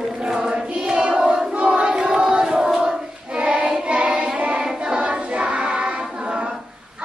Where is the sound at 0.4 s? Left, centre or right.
Centre.